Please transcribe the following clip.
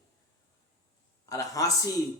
আর হাসি।